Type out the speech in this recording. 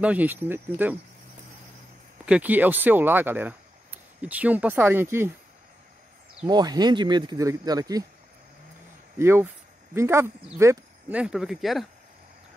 Não, gente, entendeu? Porque aqui é o seu lar, galera. E tinha um passarinho aqui, morrendo de medo dela aqui. E eu vim cá ver, né, pra ver o que que era.